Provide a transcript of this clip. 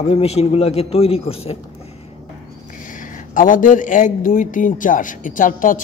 মেশিনগুলোকে তৈরি করছে। আমাদের 1 2 3 4 এই চারটা।